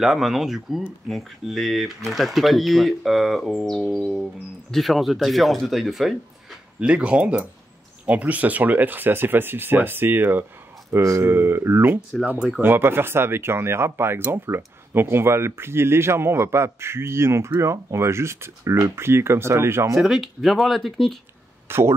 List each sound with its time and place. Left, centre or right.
0.0 s speech: centre
6.8 s speech: centre; by 10.4 s right
10.9 s speech: right
11.3 s speech: right
20.0 s speech: centre
21.6 s speech: right